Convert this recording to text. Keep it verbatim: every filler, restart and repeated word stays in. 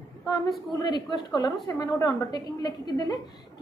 ତ ଆମେ ସ୍କୁଲରେ ରିକ୍ୱେଷ୍ଟ କଲାରୁ ସେମାନେ ଗୋଟେ ଅଣ୍ଡରଟେକିଂ ଲେଖିକି ଦେଲେ।